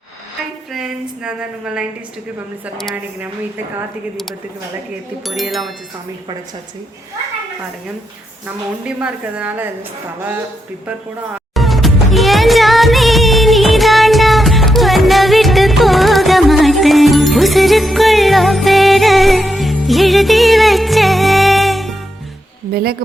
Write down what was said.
Hi friends, நான் தான் உங்கள் 90s 2K family Saranya. இன்றைக்கி நம்ம வீட்டில் கார்த்திகை தீபத்துக்கு விளக்கு ஏற்றி பொரியெல்லாம் வச்சு சாமிக்கு படைச்சாச்சு. பாருங்கள், நம்ம ஒண்டியமாக இருக்கிறதுனால தலை ப்ரிப்பேர் கூட. என் ஜாமி நீதாண்டா, உன்னை விட்டு போக மாட்டேன். உசுருக்குள்ள பேர எழுதி வச்சேன். விளக்கு.